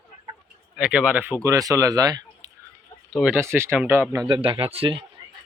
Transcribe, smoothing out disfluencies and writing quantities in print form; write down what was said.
একেবারে পুকুরে চলে যায়। তো ওইটার সিস্টেমটা আপনাদের দেখাচ্ছি।